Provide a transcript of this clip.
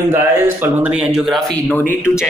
Guys, pulmonary angiography, no need to check.